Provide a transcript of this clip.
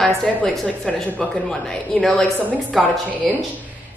I stay up late to like finish a book in one night, you know, like something's gotta change.